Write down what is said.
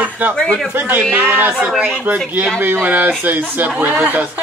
No, forgive me when I say separate, because